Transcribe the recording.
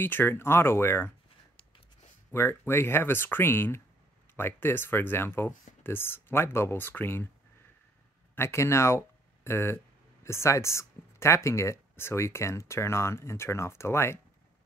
Feature in Autoware where you have a screen like this, for example, this light bubble screen, I can now, besides tapping it so you can turn on and turn off the light,